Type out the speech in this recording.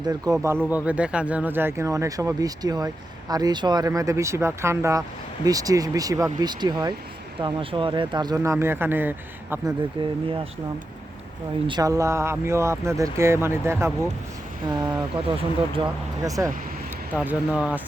আপনাদেরকেও ভালোভাবে দেখা যেন যায় কিনা। অনেক সময় বৃষ্টি হয়, আর এই শহরের মধ্যে বেশিরভাগ ঠান্ডা, বৃষ্টি, বেশিরভাগ বৃষ্টি হয় তো আমার শহরে, তার জন্য আমি এখানে আপনাদেরকে নিয়ে আসলাম। তো ইনশাল্লাহ আমিও আপনাদেরকে মানে দেখাবো কত সৌন্দর্য, ঠিক আছে? তার জন্য।